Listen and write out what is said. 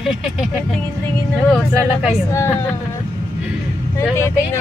Tingin-tingin naman siya sa Oo, lala labas, kayo. Ah. Titignan.